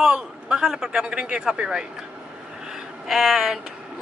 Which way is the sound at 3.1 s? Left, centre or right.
Centre.